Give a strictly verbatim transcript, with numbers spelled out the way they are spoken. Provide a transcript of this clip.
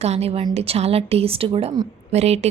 కానివ్వండి, చాలా టేస్ట్ కూడా వెరైటీ.